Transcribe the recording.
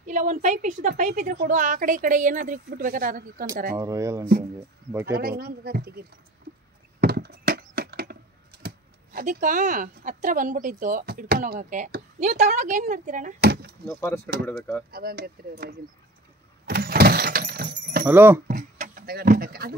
ಇಲ್ಲ ಒಂದು ಪೈಪ್ ಇಷ್ಟದ ಪೈಪ್ ಇದ್ರೆ ಕೊಡು, ಆ ಕಡೆ ಈ ಕಡೆ ಏನಾದ್ರು ಇಕ್ಬಿಟ್ಟು ಬೇಕಾದ್ರೆ ಅದಕ್ಕೆ ಇಕ್ಕಂತಾರೆ. ಅವ್ರು ಬಕೆಟ್. ಅದಕ್ಕ ಹತ್ರ ಬಂದ್ಬಿಟ್ಟಿತ್ತು ಹಿಡ್ಕೊಂಡು ಹೋಗಕ್ಕೆ. ನೀವು ತಗೊಂಡೋಗಿ ಏನ್ ಮಾಡ್ತೀರಣ್ಣ? ನಾವು ಫಾರೆಸ್ಟ್ ಕಡೆ ಬಿಡಬೇಕಾ? ಹಲೋ.